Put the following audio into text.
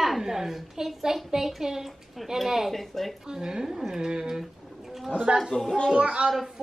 It does. Tastes like bacon and egg. Tastes like. So that's 4 out of